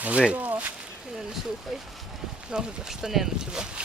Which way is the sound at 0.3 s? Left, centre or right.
Right.